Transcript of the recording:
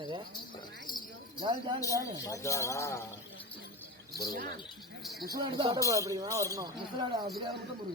Jolly jolly jolly. முசலாடு தான். அப்படிதான் வரணும். முசலாடு அப்படியே.